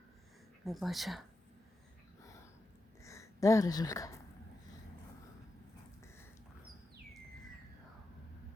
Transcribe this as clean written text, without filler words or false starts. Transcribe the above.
Не бачу. Да, Рижулька?